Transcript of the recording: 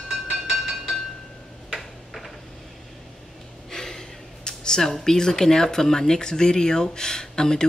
So be looking out for my next video. I'm going to do